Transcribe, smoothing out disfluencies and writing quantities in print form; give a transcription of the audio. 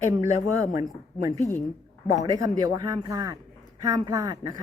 M Lover เหมือนพี่หญิงบอกได้คำเดียวว่าห้ามพลาด ห้ามพลาดนะคะ